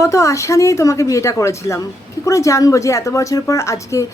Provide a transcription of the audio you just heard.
কত আশা নিয়ে তোমাকে বিয়েটা করেছিলাম, কি করে জানবো যে এত বছর পর আজকে।